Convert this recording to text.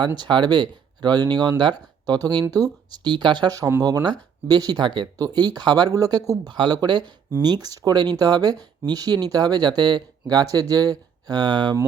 ছাড়বে রজনীগন্ধার, তত কিন্তু স্টিক আসার সম্ভাবনা বেশি থাকে। তো এই খাবারগুলোকে খুব ভালো করে মিক্সড করে নিতে হবে, মিশিয়ে নিতে হবে, যাতে গাছের যে